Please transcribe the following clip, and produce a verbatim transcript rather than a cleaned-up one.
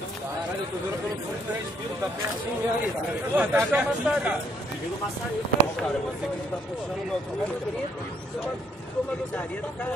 Caralho, eu tô vendo pelo fundo do respiro, tá pertinho mesmo, cara. Porra, tá pertinho, cara. Pelo maçarico. Não, cara, você que tá puxando o bagulho. Gritaria do caralho.